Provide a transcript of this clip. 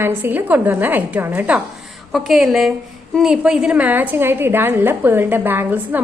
ഫാൻസിയിൽ കൊണ്ടുവന്ന ഐറ്റം ആണ് കേട്ടോ. ഓക്കെ അല്ലേ? ഇനിയിപ്പോൾ ഇതിന് മാച്ചിങ് ആയിട്ട് ഇടാനുള്ള പേളിന്റെ ബാംഗിൾസ്.